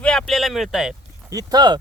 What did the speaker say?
आपल्याला मिळत आहे इथं.